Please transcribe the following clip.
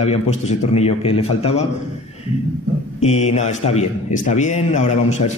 Habían puesto ese tornillo que le faltaba. Y nada, está bien, está bien. Ahora vamos a ver si